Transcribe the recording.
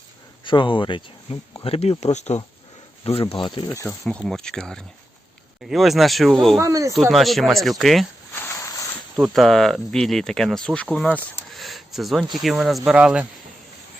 Що говорить? Ну, грибів просто дуже багато. І ось мухоморчики гарні. І ось наш улов. Тут наші маслюки. Тут білі таке на сушку у нас. Це зонтики ми назбирали.